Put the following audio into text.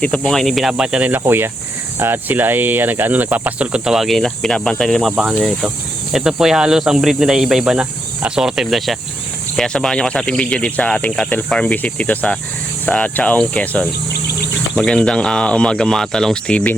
Ito po ngayon ibinabantay nila kuya. At sila ay nagpapastol kung tawagin nila. Binabantay nila mga baka nila ito. Ito po ay halos ang breed nila ay iba-iba na. Assorted na siya. Kaya samahan niyo ko sa ating video dito sa ating cattle farm visit dito sa Tiaong, Quezon. Magandang umaga mga Talongs TV.